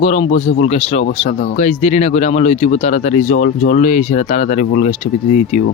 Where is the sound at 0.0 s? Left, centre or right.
Centre.